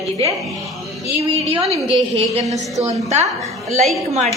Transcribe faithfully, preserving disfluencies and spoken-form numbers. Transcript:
ಆಗಿದೆ. ಈ ವಿಡಿಯೋ ನಿಮಗೆ ಹೇಗನ್ನಿಸ್ತು ಅಂತ ಲೈಕ್ ಮಾಡಿ.